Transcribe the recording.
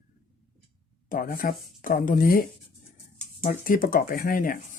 ต่อนะครับก่อนตัวนี้ ที่ประกอบไปให้เนี่ย